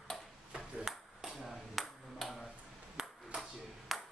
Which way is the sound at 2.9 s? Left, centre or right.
Centre.